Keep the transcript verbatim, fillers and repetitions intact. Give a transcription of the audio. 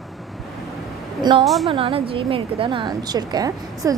நார்மலான ஜிமெயிலுக்கு தான் நான் அனுப்பிச்சிருக்கேன். ஸோ.